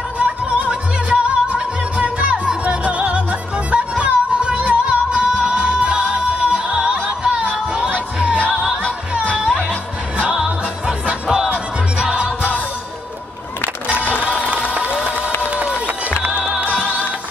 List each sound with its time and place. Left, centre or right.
0.2 s music: right
10.2 s music: right
14.4 s a sound: right
15.4 s run: right
16.3 s music: right